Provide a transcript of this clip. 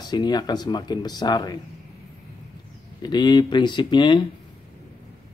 Ini akan semakin besar ya. Jadi prinsipnya.